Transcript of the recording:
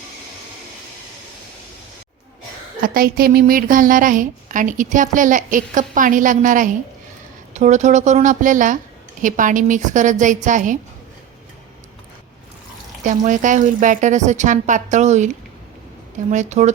आता इथे मी मीठ घालणार आहे आणि इथे आपल्याला 1 कप पाणी लागणार आहे. थोडं थोडं करून आपल्याला हे पाणी मिक्स करत जायचं आहे. त्यामुळे काय होईल, बॅटर असं छान पातळ होईल. त्यामुळे थोडं.